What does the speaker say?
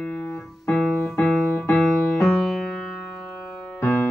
(no speech)